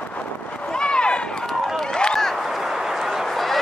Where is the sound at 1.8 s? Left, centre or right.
Centre.